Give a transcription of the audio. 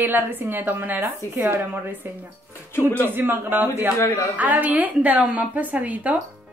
La reseña de todas maneras, que ahora hemos reseña. Chulo. Muchísimas gracias. Muchísimas gracias. Ahora viene de los más pesaditos.